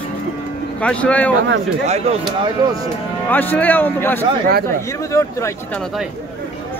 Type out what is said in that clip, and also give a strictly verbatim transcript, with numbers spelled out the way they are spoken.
Kaç liraya oldu? Hayırlı olsun, hayırlı olsun. Kaç liraya oldu başkan? yirmi dört lira iki tane dayı.